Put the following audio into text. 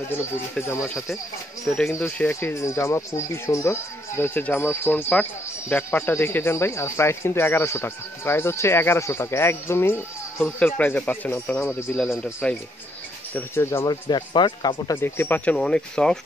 জন্য বুটিক্সের জামার সাথে। তো এটা কিন্তু সে একটি জামা খুবই সুন্দর। এটা হচ্ছে জামার front part, back পার্টটা দেখিয়ে দেন ভাই। আর প্রাইস কিন্তু 1100 টাকা, প্রাইস হচ্ছে 1100 টাকা, একদমই হোলসেল প্রাইসে পাচ্ছেন আপনারা আমাদের বিলাল এন্টারপ্রাইজে। এটা হচ্ছে জামার ব্যাক পার্ট, কাপড়টা দেখতে পাচ্ছেন অনেক সফট।